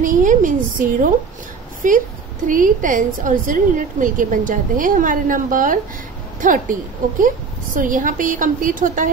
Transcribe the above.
नहीं है, मीन्स 0। फिर 3 टेंस और 0 यूनिट मिलके बन जाते हैं हमारे नंबर 30। ओके, सो यहाँ पे ये कंप्लीट होता है।